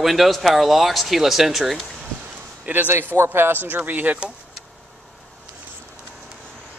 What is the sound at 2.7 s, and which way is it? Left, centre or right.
Speech, right.